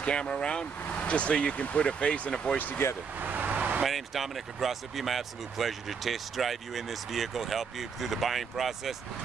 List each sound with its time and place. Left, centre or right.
0.0 s speech: centre
3.2 s vehicle: right
3.8 s speech: centre